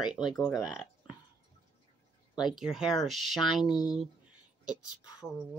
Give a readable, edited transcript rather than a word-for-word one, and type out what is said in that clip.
Right, like, look at that. Like, your hair is shiny. It's